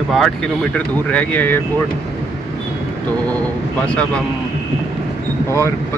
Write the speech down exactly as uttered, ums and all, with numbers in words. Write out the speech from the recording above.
अब आठ किलोमीटर दूर रह गया एयरपोर्ट, तो बस अब हम और।